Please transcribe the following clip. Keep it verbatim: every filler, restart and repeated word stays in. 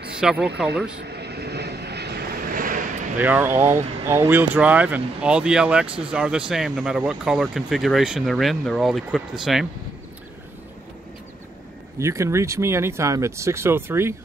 Several colors. They are all all-wheel drive, and all the L X's are the same no matter what color configuration they're in. They're all equipped the same. You can reach me anytime at six oh three,